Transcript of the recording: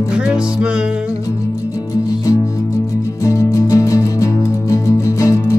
Christmas.